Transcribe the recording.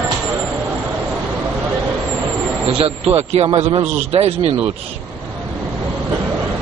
Eu já estou aqui há mais ou menos uns 10 minutos.